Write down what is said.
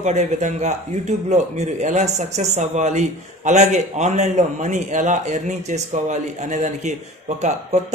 పడే విధంగా యూట్యూబ్లో మీరు ఎలా సక్సెస్ అవ్వాలి, అలాగే ఆన్లైన్లో మనీ ఎలా ఎర్నింగ్ చేసుకోవాలి అనేదానికి ఒక కొత్త.